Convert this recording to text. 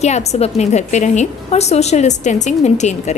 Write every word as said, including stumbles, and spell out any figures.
कि आप सब अपने घर पे रहें और social distancing maintain करें।